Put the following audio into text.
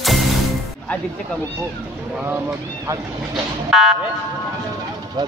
حد يمسكها من فوق. ما فيش حد. إيه؟